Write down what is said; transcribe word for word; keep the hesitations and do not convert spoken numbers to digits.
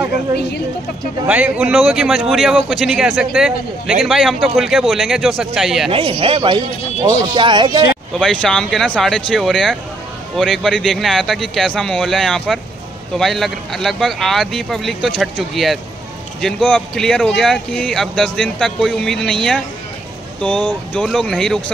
भाई उन लोगों की मजबूरी है, वो कुछ नहीं कह सकते, लेकिन भाई हम तो खुल के बोलेंगे जो सच्चाई है। नहीं है भाई, और क्या है कि तो भाई शाम के ना साढ़े छः हो रहे हैं और एक बार ही देखने आया था कि कैसा माहौल है यहाँ पर। तो भाई लग लगभग आधी पब्लिक तो छट चुकी है, जिनको अब क्लियर हो गया कि अब दस दिन तक कोई उम्मीद नहीं है, तो जो लोग नहीं रुक सकते।